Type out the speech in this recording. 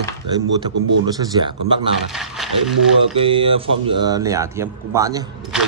Đấy, mua theo combo nó sẽ rẻ. Còn bác nào đấy, mua cái form nhựa lẻ thì em cũng bán nhé.